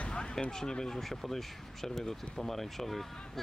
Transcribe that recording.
Nie wiem, czy nie będziesz musiał podejść w przerwie do tych pomarańczowych.